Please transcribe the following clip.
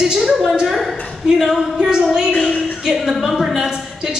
Did you ever wonder, you know, here's a lady getting the bumper nuts. Did